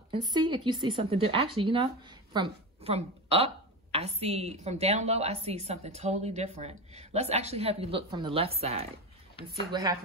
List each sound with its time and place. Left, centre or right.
0.1 s speech: centre